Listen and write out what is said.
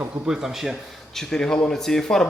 Купив там ще 4 галони цієї фарби.